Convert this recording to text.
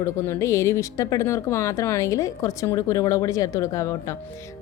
കൊടുക്കുന്നുണ്ട്. എരിവ് ഇഷ്ടപ്പെടുന്നവർക്ക് മാത്രമാണെങ്കിൽ കുറച്ചും കൂടി കുരുമുളക് പൊടി ചേർത്ത് കൊടുക്കാം കേട്ടോ.